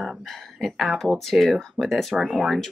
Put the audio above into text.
An apple too with this, or an orange.